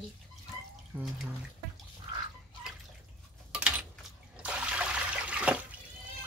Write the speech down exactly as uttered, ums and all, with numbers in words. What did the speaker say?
ହୁଁ ହୁଁ।